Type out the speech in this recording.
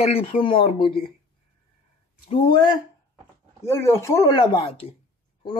Quelli più morbidi. Due, io li ho solo lavati. Sono